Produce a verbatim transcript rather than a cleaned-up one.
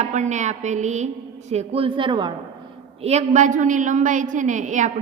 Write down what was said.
આપણને આપેલી છે કુલ સરવાળો. એક બાજુની લંબાઈ છે ને એ આપણે.